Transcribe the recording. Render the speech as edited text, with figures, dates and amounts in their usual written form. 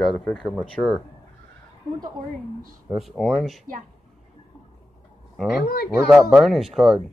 Got to pick a mature. I want the orange. This orange? Yeah. Huh? What about Bernie's card?